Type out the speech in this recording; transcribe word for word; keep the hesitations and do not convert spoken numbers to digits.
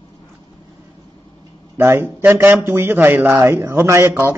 Đấy, cho nên các em chú ý cho thầy là hôm nay có.